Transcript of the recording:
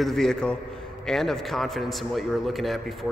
The vehicle and have confidence in what you were looking at before.